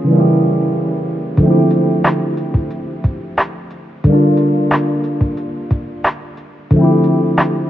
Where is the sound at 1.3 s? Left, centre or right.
Centre.